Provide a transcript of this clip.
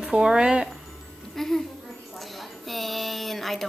For it. And I don't.